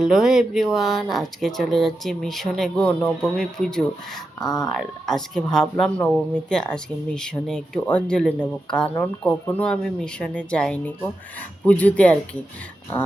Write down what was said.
Hello everyone, আজকে চলে যাচ্ছি মিশনে গো, নবমী পুজো। আর আজকে ভাবলাম নবমীতে আজকে মিশনে একটু অঞ্জলি নেব, কারণ কখনো আমি মিশনে যাইনি গো পুজোতে আর কি।